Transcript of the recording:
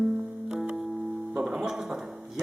Добре, а можеш поспівати?